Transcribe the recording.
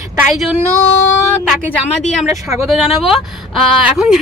তাই জন্য তাকে জামা দিয়ে আমরা স্বাগত জানাবো। এখন।